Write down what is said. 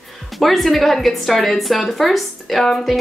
We're just gonna go ahead and get started. So the first thing